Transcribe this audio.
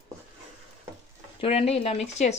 చూడండి, ఇలా మిక్స్.